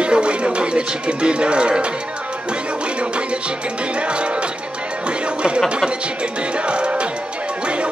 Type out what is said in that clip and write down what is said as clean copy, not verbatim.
Winner, winner, winner, chicken dinner. Winner, winner, winner, chicken dinner. Winner, winner, winner, chicken dinner. Winner.